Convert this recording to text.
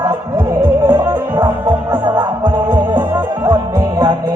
พี่ รำวงสระบุรี คนดีอย่างนี